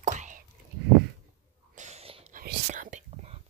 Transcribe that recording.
Quiet. I'm just gonna pick them up.